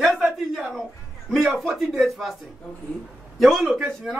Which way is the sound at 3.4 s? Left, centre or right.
Centre.